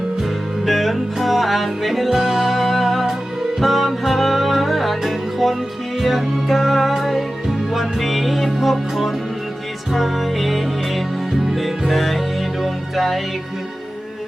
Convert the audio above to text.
เดินผ่านเวลา ตามหา หนึ่งคนเคียงกาย วันนี้พบคนที่ใช่ หนึ่งในดวงใจคือ